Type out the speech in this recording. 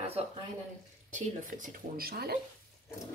Also einen Teelöffel Zitronenschale.